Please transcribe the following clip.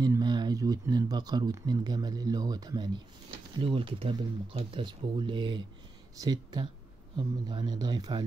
ماعز واتنين بقر واتنين جمل، اللي هو 8، اللي هو الكتاب المقدس بيقول إيه؟ 6، يعني ضايف عليه.